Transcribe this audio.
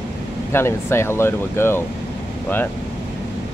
You can't even say hello to a girl, right?